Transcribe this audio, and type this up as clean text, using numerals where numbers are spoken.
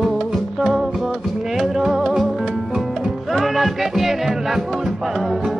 Tus ojos negros son los que tienen la culpa.